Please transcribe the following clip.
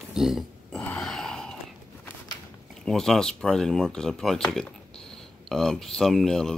Well, it's not a surprise anymore because I probably take a thumbnail of